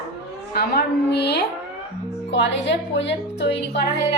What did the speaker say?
আমার মেয়ে কলেজের প্রজেক্ট তৈরি করা হয়ে।